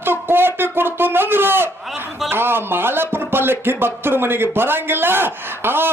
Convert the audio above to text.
10 ಕೋಟಿ ಕೊಡ್ತಂದ್ರು ಆ ಮಾಳಪ್ಪನ ಪಲ್ಲಕ್ಕಿ ಭಕ್ತರ ಮನೆಗೆ ಬರಂಗಿಲ್ಲ. ಆ.